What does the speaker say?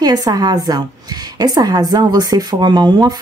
Que é essa razão? Essa razão você forma uma